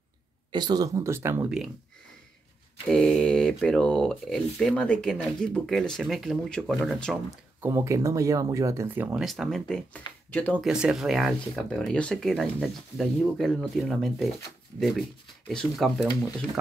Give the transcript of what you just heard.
Estos dos juntos están muy bien. Pero el tema de que Nayib Bukele se mezcle mucho con Donald Trump, como que no me llama mucho la atención. Honestamente, yo tengo que ser real, che, campeones. Yo sé que Nayib Bukele no tiene una mente débil. Es un campeón.